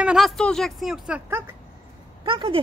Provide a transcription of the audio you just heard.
Hemen hasta olacaksın yoksa. Kalk. Kalk hadi.